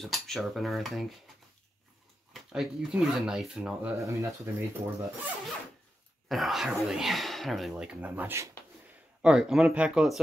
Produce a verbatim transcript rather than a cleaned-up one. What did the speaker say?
A sharpener, I think. I, you can use a knife and all that. I mean, that's what they're made for, but I don't know. I don't really, I don't really like them that much. All right, I'm gonna pack all that stuff.